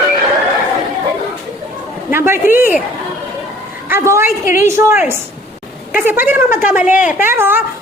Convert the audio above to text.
Number 3, avoid erasures. Kasi pwede namang magkamali, pero